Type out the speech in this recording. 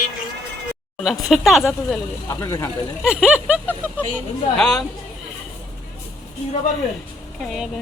না, তাজা তো চলে যায়। আপনি খান তাহলে। খান। খাইয়া।